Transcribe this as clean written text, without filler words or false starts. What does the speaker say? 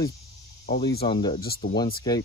All these on just the one scape.